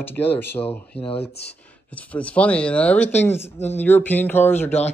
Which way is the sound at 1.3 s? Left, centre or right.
Left.